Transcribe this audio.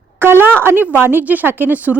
कला आणि वाणिज्य शाखेने सुरू.